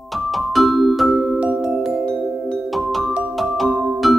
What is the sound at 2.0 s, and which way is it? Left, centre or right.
Music, centre.